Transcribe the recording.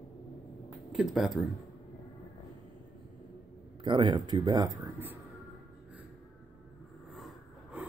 Kids' bathroom. Gotta have two bathrooms.